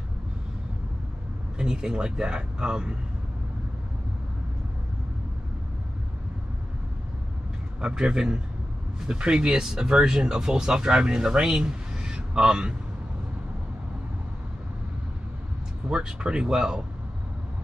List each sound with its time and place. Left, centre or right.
1.6 s speech: centre
7.8 s speech: centre
15.9 s speech: centre